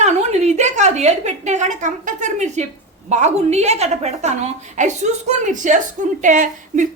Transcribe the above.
నేను ఇదే కాదు ఏది పెట్టినా కానీ కంపల్సరీ మీరు బాగున్నాయే కదా పెడతాను. అవి చూసుకొని మీరు చేసుకుంటే మీకు.